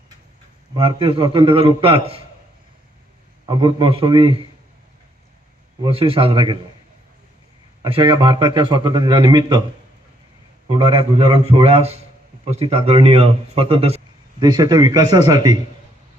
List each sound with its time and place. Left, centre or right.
0.7 s a man's voice: centre
3.4 s a man's voice: centre
5.8 s a man's voice: centre
7.8 s a man's voice: centre
10.7 s a man's voice: centre